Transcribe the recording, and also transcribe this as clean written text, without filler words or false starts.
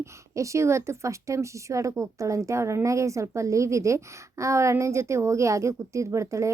ಯಶು ಇವತ್ತು first time ಶಿಶುವಾಡಕ್ಕೆ ಹೋಗ್ತಾಳಂತೆ. ಅವ್ರ ಅಣ್ಣಗೆ ಸ್ವಲ್ಪ ಲೀವ್ ಇದೆ. ಅವ್ರ ಅಣ್ಣನ ಜೊತೆ ಹೋಗಿ ಹಾಗೆ ಕೂತಿದ್ದು ಬರ್ತಾಳೆ.